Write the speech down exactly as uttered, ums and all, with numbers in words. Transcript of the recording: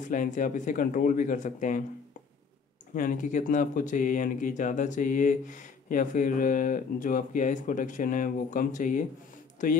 इस लाइन से आप इसे कंट्रोल भी कर सकते हैं, यानी कि कितना आपको चाहिए, यानी कि ज़्यादा चाहिए या फिर जो आपकी आइस प्रोटेक्शन है वो कम चाहिए। तो ये।